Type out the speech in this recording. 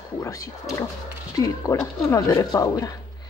Sicuro, sicuro. Piccola, non avere paura.